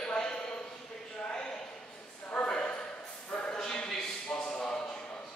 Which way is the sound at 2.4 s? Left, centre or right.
Left.